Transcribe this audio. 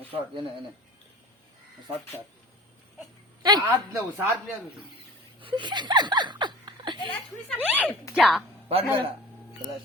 সর, এনে এনে সর সর। সাত নেবো, সাত নেবো। যা। পারবে না।